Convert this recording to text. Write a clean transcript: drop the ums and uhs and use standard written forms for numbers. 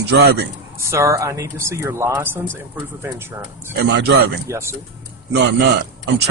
Driving. Sir, I need to see your license and proof of insurance. Am I driving? Yes, sir. No, I'm not. I'm